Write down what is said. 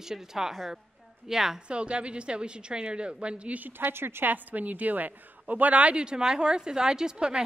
Should have taught her. Yeah, so Gabby just said we should train her to, when you should touch her chest when you do it. Or what I do to my horse is I just put my